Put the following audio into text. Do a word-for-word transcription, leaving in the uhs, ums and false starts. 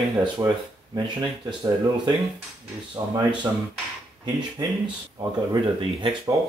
That's worth mentioning, just a little thing, is I made some hinge pins. I got rid of the hex bolt.